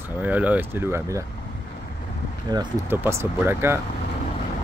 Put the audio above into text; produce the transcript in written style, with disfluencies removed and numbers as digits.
Me había hablado de este lugar, mirá. Ahora justo paso por acá.